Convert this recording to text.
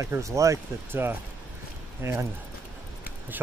Hikers like that, and.